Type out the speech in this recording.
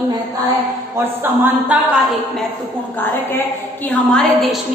मेहता है और समानता का एक महत्वपूर्ण कारक है कि हमारे देश में।